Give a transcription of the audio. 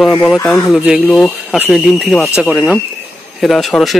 বলার কারণ হলো যে এগুলো আসলে ডিম থেকে বাচ্চা করে না, এরা সরাসরি।